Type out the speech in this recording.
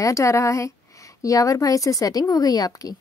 जा रहा है। यावर भाई से सेटिंग हो गई आपकी?